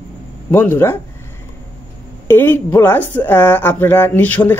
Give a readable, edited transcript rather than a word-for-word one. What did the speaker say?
বন্ধুরা, এই বোলাস আপনারা নিঃসন্দেহে।